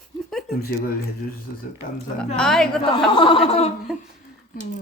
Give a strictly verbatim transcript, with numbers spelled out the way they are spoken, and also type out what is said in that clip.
음식을 해주셔서 감사합니다. 아이고, 또 감사합니다.